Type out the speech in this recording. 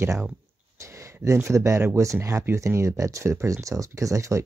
Get out. Then for the bed, I wasn't happy with any of the beds for the prison cells because I feel like